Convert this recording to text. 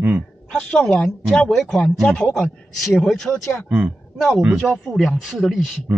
他算完加尾款加头款写回车价，那我不就要付两次的利息？